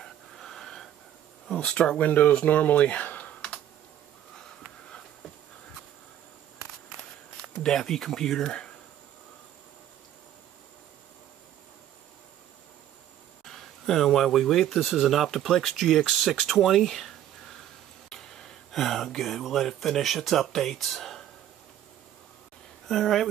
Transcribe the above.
I'll start Windows normally. Daffy computer. And while we wait, this is an Optiplex GX620. Oh, good. We'll let it finish its updates. Alright,